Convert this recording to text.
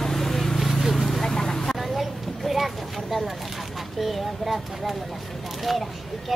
Gracias por darnos la zapatilla, gracias por darnos la sudadera. Y